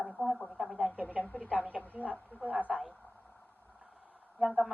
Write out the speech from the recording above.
มีผู้ให้ผล มีกรรมเป็นแดนเกิด มีกรรมเป็นผู้ติดตาม มีกรรมเป็นที่พึ่งอาศัย Yaṃ kammaṃ